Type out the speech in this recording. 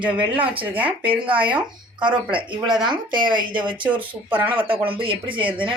கொஞ்சம் வெல்லம் வச்சுருக்கேன், பெருங்காயம், கருவேப்பிலை, இவ்வளோதாங்க தேவை. இதை வச்சு ஒரு சூப்பரான வத்த குழம்பு எப்படி செய்யறதுன்னு.